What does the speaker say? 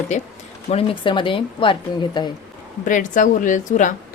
होते, म्हणून मिक्सरमध्ये मी वाटून घेत आहे. ब्रेडचा उरलेला चुरा.